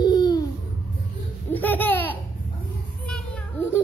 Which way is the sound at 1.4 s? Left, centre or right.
Centre.